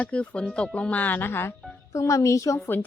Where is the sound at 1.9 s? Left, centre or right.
Left.